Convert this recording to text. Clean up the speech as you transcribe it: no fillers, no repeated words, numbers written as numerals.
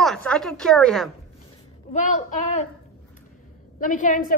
I can carry him. Well, let me carry him so